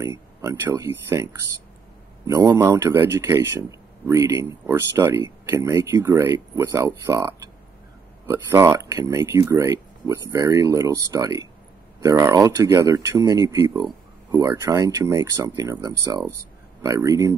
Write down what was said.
Until he thinks. No amount of education, reading, or study can make you great without thought. But thought can make you great with very little study. There are altogether too many people who are trying to make something of themselves by reading.